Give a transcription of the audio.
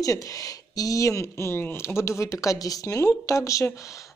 И буду выпекать 10 минут также.